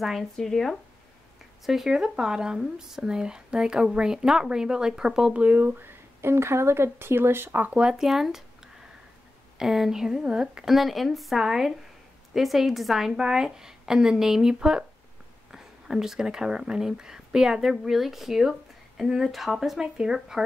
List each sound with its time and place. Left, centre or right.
0.0 s speech: centre
1.7 s speech: centre
5.4 s speech: right
7.7 s speech: centre
9.6 s speech: centre